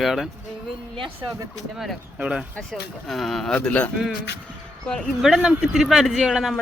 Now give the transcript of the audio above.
Garden. വലിയ അശോകത്തിന്റെ മരം. എവിടെ? അശോകം. അതില്ല. ഇവിടെ നമുക്ക് ഇത്തിരി പരിചയമുള്ള നമ്മുടെ.